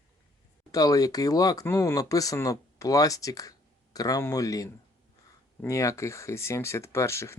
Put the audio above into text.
Питали, який лак, ну, написано пластик Крамолін. Ніяких 71-х.